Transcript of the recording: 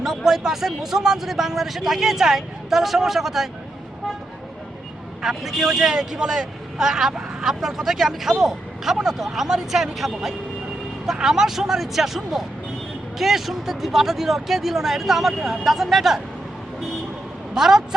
90% মুসলমান যদি বাংলাদেশে তাকিয়ে চায়, তাহলে সমস্যা কোথায়? আপনি কি ওই যে কি বলে, আপনার কথা কি আমি খাবো? খাবো না তো। আমার ইচ্ছা আমি খাবো ভাই। তো আমার শোনার ইচ্ছা শুনবো, কে শুনতে বাধা দিল, কে দিল না, এটা তো আমার ডাজন্ট ম্যাটার। ভারত।